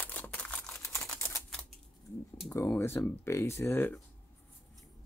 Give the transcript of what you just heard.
Going with some base hit.